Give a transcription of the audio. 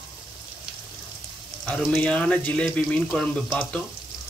அருமையான ஜிலேபி மீன் குழம்பு பார்த்தோம்.